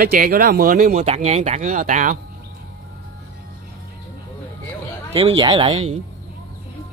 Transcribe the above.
Cái chè của đó mưa, nếu mưa tạt ngang tạt tạt không? Kéo miếng vải lại.